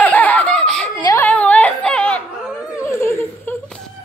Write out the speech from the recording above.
No, I wasn't.